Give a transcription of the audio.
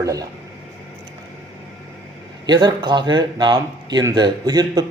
கொள்ளலாம். எதற்காக நாம் இந்த உயிர்ப்பு